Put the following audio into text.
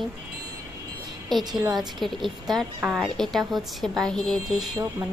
এই ছিল আজকের ইফতার। আর এটা হচ্ছে বাহিরের দৃশ্য, মানে।